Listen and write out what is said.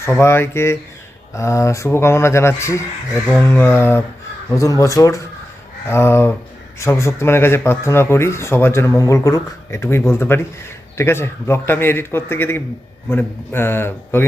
সবাইকে শুভকামনা জানাচ্ছি এবং নতুন বছর সর্বশক্তিমানের কাছে প্রার্থনা করি সবার জন্য মঙ্গল করুক, এটুকুই বলতে পারি। ঠিক আছে, ব্লগটা আমি এডিট করতে গিয়ে দেখি মানে ব্লগিং।